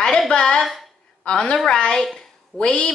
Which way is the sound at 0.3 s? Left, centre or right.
Centre.